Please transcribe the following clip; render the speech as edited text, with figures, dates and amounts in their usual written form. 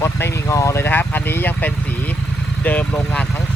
คดไม่มีงอเลยนะครับคันนี้ยังเป็นสีเดิมโรงงานทั้ง